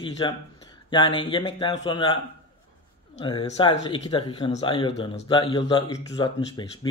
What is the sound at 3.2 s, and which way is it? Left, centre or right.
Speech, centre.